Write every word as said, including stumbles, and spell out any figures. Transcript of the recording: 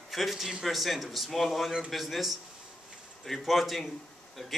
fifty percent of small owner business reporting.